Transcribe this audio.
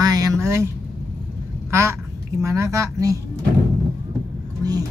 Main euy. Kak, gimana Kak nih? Nih.